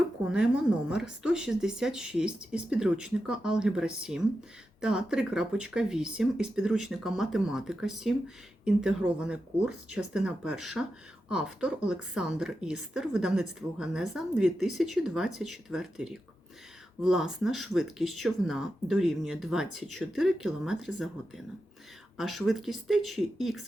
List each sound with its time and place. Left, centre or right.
0.3 s a woman's voice: centre